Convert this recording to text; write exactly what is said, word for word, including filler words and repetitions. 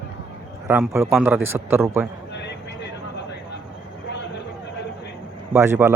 रामफळ पंधरा ते सत्तर रुपये. भाजीपाला.